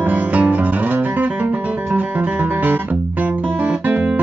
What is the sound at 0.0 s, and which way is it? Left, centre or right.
Music, right.